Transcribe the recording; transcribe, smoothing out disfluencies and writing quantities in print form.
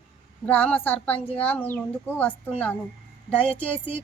గ్రామ సర్పంచ్గా ముందుకు వస్తున్నాను. దయచేసి.